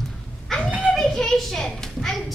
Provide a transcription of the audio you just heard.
I need a vacation. I'm